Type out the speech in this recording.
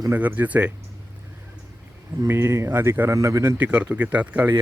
बघणं गरजेचं आहे. मी अधिकाऱ्यांना विनंती करतो की तात्काळ.